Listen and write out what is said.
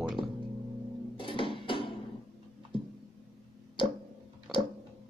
Можно.